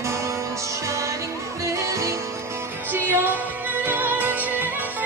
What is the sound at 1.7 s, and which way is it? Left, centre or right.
Music, right.